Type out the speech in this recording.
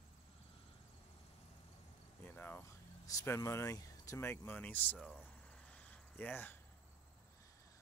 You know, spend money to make money, so yeah.